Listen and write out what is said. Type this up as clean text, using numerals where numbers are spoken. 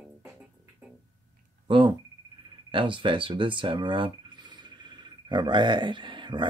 Boom. That was faster this time around. Alright.